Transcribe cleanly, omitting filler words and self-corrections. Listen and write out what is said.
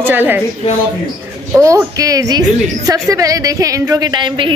चल है। ओके जी, सबसे पहले देखें इंट्रो के टाइम पे ही।